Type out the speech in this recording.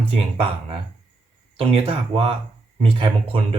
สิ่งต่างๆนะ ตรงนี้ถ้าหากว่ามีใครบางคนเดิน